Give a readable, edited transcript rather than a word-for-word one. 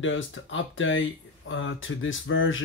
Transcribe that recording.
Windows to update to this version.